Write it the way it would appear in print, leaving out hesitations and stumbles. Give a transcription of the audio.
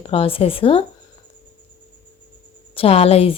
Process చాలా easy.